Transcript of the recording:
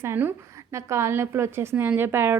నాకు కాళ్ళు నొప్పులు వచ్చేసినాయి అని చెప్పి.